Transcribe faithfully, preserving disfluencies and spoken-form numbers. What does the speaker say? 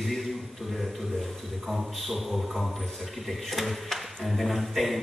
To the, to the, to the so-called complex architecture and an attempt.